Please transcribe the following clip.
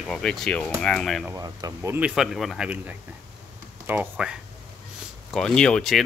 Có cái chiều ngang này nó vào tầm 40 phân các bạn, hai bên gạch này to khỏe, có nhiều chế.